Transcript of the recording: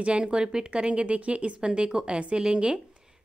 Design को repeat करेंगे। देखिए इस फंदे को ऐसे लेंगे।